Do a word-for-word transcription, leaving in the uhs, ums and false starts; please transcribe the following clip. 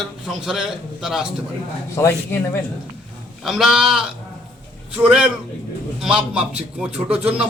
সংসারে তারা আসতে পারে। সবাইকে নিয়ে নেবেন? আমরা চোরের মাপ মাপছি, ছোট চোর না।